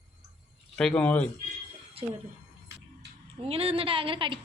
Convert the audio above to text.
കഴിക്കോ. ചോറ് ഇങ്ങനെ തിന്നിട്ടാ അങ്ങനെ കടി.